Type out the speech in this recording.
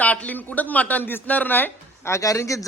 ताटलीन कुठंच मटण दिसणार नाही, कारण की.